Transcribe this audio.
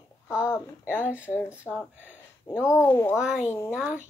No, I not.